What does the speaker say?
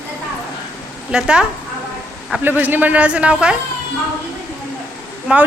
लता. आपल्या भजनी मंडळाचं नाव काय? माऊली.